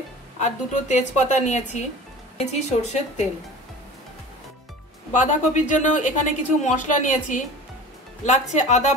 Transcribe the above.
আর দুটো তেজপাতা নিয়েছি, সর্ষের তেল। বাঁধাকপির জন্য এখানে কিছু মশলা নিয়েছি। লাগছে আদা।